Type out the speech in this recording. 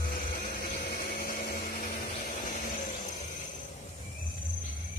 (no speech)